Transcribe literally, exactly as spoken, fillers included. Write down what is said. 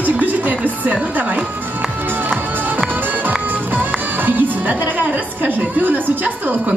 Бежит на эту сцену, давай. Беги сюда, дорогая, расскажи, ты у нас участвовала в конкурсе?